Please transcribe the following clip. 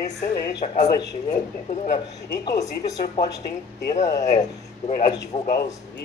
Excelente, a casa cheia tem coisa melhor. Inclusive, o senhor pode ter inteira liberdade de divulgar os